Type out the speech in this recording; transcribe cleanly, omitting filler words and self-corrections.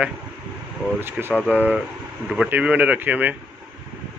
और इसके साथ दुपट्टे भी मैंने रखे हुए हैं।